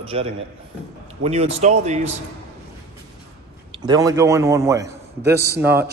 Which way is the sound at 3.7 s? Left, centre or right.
Centre.